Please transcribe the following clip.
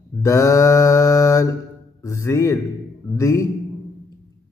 दाल ज़ेर दी।